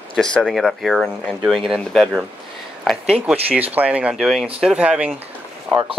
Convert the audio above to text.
Just setting it up here and doing it in the bedroom. I think what she's planning on doing, instead of having our